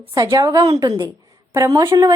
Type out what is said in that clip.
సజావుగా ఉంటుంది. ప్రమోషన్లు.